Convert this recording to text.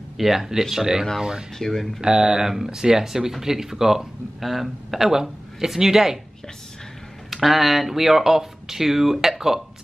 Yeah, literally. Just under an hour queuing. So yeah, so we completely forgot. But oh well, it's a new day. Yes. And we are off to Epcot.